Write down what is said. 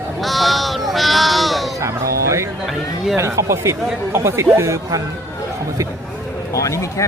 300 ไอ้เหี้ย อันนี้ composite composite คือพัน composite อ๋อ อันนี้มีแค่